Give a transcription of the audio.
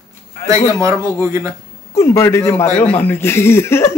Tai ke maribo koi kena. Kun birthday te mare o manu ke?